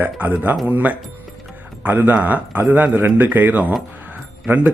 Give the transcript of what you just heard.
அதுதான் உண்மை. அதுதான் இந்த ரெண்டு கயிறும் ரெண்டு.